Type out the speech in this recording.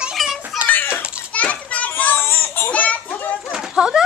Hold on.